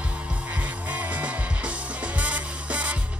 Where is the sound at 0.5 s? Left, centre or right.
Right.